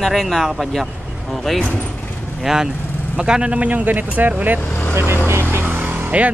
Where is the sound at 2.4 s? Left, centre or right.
Centre; by 4.6 s right.